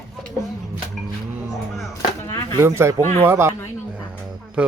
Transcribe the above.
ลืมใส่ผงนัวเปล่า น้อยหนึงค่ะ เพิ่ม